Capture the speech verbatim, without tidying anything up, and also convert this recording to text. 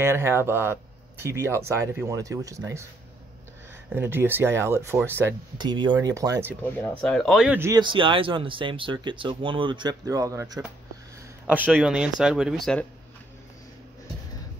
Have a T V outside if you wanted to, which is nice. And then a G F C I outlet for said T V or any appliance you plug in outside. All your G F C Is are on the same circuit, so if one were to trip, they're all gonna trip. I'll show you on the inside where do we set it.